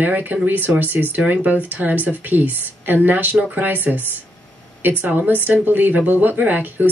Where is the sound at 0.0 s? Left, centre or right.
Right.